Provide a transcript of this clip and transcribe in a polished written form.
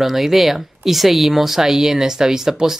Coronoidea. Y seguimos ahí en esta vista posterior.